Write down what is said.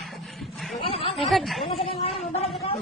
My God.